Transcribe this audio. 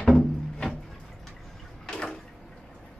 (no speech)